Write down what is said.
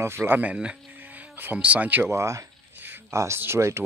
Of Lamin from Sanchoba straight.